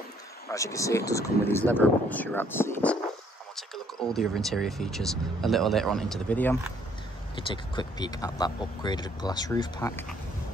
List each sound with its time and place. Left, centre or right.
0.5 s speech: centre
7.3 s speech: centre